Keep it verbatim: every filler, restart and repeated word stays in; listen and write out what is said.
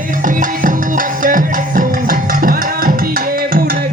பிடிக்கும் மக்களுக்கும் பாராட்டியே. உலக.